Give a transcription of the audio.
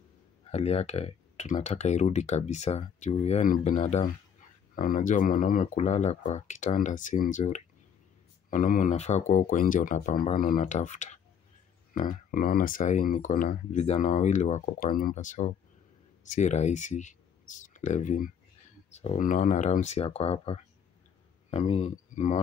Hali yake tunataka irudi kabisa juu yeye ni binadamu. Na unajua mwanaume kulala kwa kitanda si nzuri. Mwanaume unafaa kuwa uko nje unapambana unatafuta. Na unaona sahii niko na vijana wawili wako kwa nyumba, so si rahisi Levin. So unaona Ramsey ako hapa na mi.